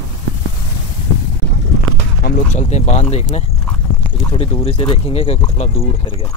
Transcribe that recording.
हम लोग चलते हैं बांध देखने, क्योंकि थोड़ी दूरी से देखेंगे क्योंकि थोड़ा दूर है।